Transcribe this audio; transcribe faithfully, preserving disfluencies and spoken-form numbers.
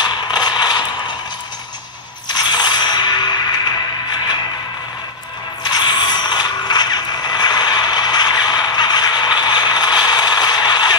(no speech)